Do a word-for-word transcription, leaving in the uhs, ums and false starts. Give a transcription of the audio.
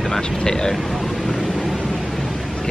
The mashed potato.